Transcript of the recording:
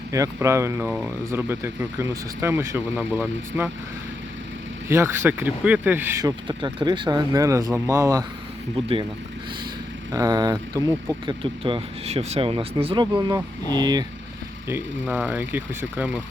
Як правильно зробити кроквяну систему, щоб вона була міцна, як все кріпити, щоб така криша не розламала будинок. Тому поки тут ще все у нас не зроблено і на якихось окремих